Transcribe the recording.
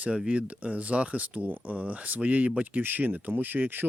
Від захисту своєї батьківщини, тому що якщо